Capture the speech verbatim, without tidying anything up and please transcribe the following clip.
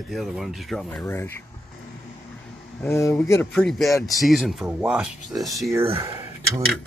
The other one, just dropped my wrench. Uh, we got a pretty bad season for wasps this year. two hundred.